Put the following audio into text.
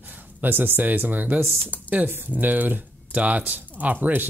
Let's just say something like this: if node dot operation.